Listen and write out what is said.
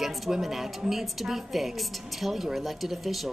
Against Women Act needs to be fixed. Tell your elected officials.